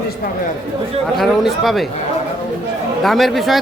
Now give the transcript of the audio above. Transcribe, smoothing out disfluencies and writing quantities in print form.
18-19 পাবে। দামের বিষয়ে।